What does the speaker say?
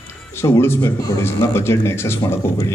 So ಉಳಿಸ್ಬೇಕು ಪ್ರೊಡ್ಯೂಸರ್ನ, ಬಜೆಟ್ನ excess ಮಾಡೋಕೆ ಹೋಗಬೇಡಿ.